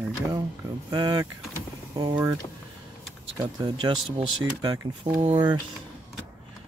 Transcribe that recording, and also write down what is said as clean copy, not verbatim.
There we go. Go back, forward. It's got the adjustable seat back and forth.